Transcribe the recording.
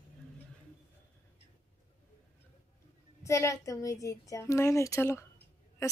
चलो, तुम ही जीत जाओ। नहीं नहीं, चलो।